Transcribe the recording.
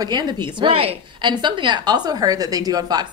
Propaganda piece, really. Right. And something I also heard that they do on Fox.